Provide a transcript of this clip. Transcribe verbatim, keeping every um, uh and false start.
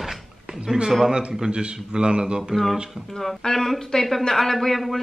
Zmiksowane, tylko gdzieś wylane do pojemniczka. No, no. Ale mam tutaj pewne ale, bo ja w ogóle